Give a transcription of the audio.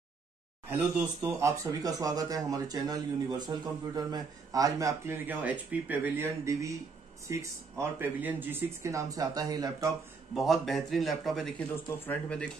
Hello दोस्तों, आप सभी का स्वागत है हमारे channel universal computer में। आज मैं आपके लिए लेके आया हूँ HP Pavilion DV6 और Pavilion G6 के नाम से आता है ये लैपटॉप। बहुत बेहतरीन लैपटॉप है। देखिए दोस्तों, फ्रंट में देख